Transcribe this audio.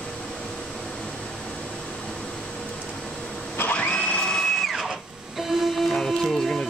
Now the tool's going to